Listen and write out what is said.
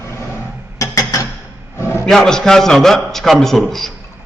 Yaklaşık her sınavda çıkan bir sorudur.